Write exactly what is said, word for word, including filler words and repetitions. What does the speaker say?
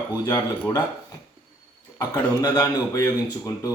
పూజారులు కూడా అక్కడ ఉన్నదాన్ని ఉపయోగించుకుంటూ.